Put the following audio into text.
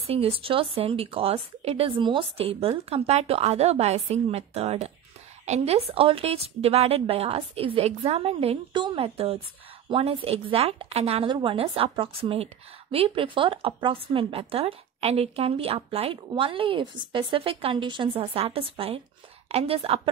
Is chosen because it is more stable compared to other biasing method. And this voltage divided bias is examined in two methods. One is exact and another one is approximate. We prefer approximate method and it can be applied only if specific conditions are satisfied. And this